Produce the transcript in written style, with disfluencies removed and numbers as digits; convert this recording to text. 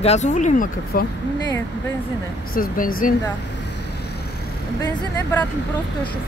Газово ли има какво? Не, бензин е. С бензин? Да. Бензин е, брат ми просто е шофьор.